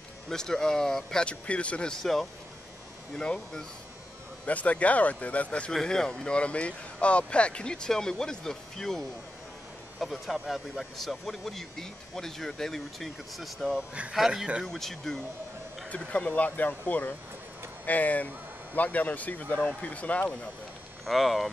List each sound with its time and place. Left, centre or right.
0.3 s speech: centre
3.2 s speech: centre
4.5 s speech: left; by 14.7 s centre
14.7 s speech: centre
15.9 s speech: left
21.0 s speech: centre